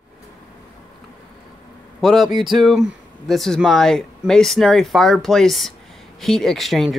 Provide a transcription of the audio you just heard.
What up, YouTube? This is my masonry fireplace heat exchanger.